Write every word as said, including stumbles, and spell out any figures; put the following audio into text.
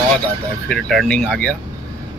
बहुत आता है। फिर टर्निंग आ गया।